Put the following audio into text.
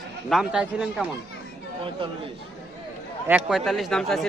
দাম চাইছিলেন কেমন? 45। 1.45 দাম চাইছিলেন।